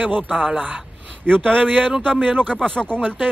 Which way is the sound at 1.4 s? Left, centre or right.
Right.